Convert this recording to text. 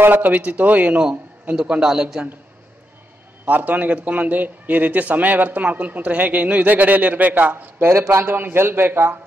ಕವಿತಿತೋ ಏನೋ ಎಂದುಕೊಂಡ ಅಲೆಕ್ಸಾಂಡರ್. ಭಾರತವನ್ನು ಗೆದ್ಕೊಂಬಂದೆ ಈ ರೀತಿ ಸಮಯ ವ್ಯರ್ಥ ಮಾಡ್ಕೊಂಡ್ ಕುಂತ್ರೆ ಹೇಗೆ? ಇನ್ನೂ ಇದೇ ಗಡಿಯಲ್ಲಿ ಇರ್ಬೇಕಾ? ಬೇರೆ ಪ್ರಾಂತ್ಯವನ್ನು ಗೆಲ್ಬೇಕಾ?